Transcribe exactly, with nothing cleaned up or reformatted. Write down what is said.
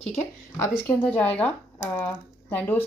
ठीक है। अब इसके अंदर जाएगा नैंडोस।